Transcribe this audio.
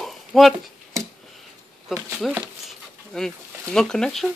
What? The flip? And no connection?